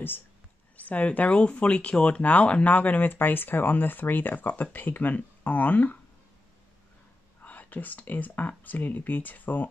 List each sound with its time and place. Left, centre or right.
0.7 s speech: left
7.4 s speech: left